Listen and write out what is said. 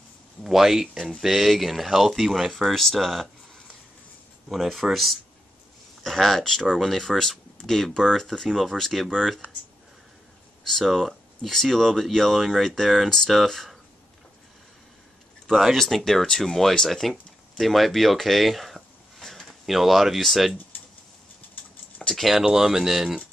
white and big and healthy when I first hatched, or when they first gave birth, the female first gave birth. So you can see a little bit yellowing right there and stuff. But I just think they were too moist. I think they might be okay. You know, a lot of you said to candle them and then